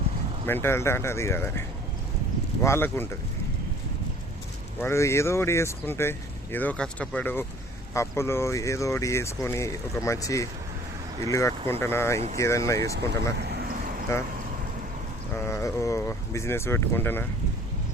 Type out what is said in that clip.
Mentality అంటే అది కాదు, వాళ్ళకు ఉంటుంది. వాడు ఏదో ఒకటి చేసుకుంటే, ఏదో కష్టపడు అప్పులు ఏదో ఒకటి చేసుకొని ఒక మంచి ఇల్లు కట్టుకుంటున్నా, ఇంకేదన్నా చేసుకుంటున్నా, ఓ బిజినెస్ పెట్టుకుంటున్నా.